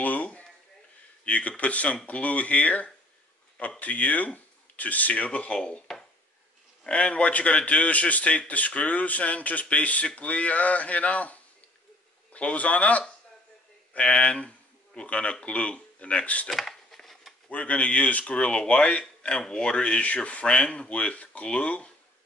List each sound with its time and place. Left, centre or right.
0.0 s a man's voice: left
6.8 s a man's voice: left
16.4 s cutlery: centre
17.5 s a man's voice: left
18.2 s a man's voice: left